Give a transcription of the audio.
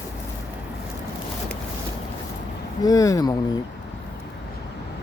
เอ้ย หม่องนี้